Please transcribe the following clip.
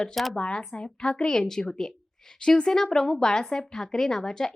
चर्चा बाळासाहेब ठाकरे यांची होतीये. शिवसेना प्रमुख बाळासाहेब ठाकरे नावाच्या.